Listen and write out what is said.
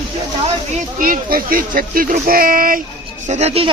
10, 20, 30, 35, 36 रुपये, 37.